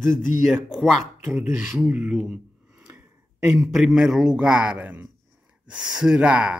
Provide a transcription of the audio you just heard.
De dia 4 de julho, em primeiro lugar, será